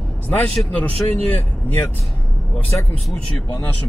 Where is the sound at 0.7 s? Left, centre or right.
Left.